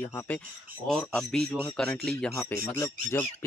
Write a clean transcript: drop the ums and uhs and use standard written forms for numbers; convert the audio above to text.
यहाँ पे, और अभी जो है करंटली यहाँ पे, मतलब जब।